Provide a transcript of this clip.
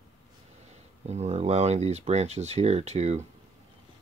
And we're allowing these branches here to